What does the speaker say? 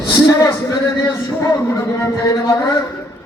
Sivas Belediye Spor Kulübü'nün pehlivanı.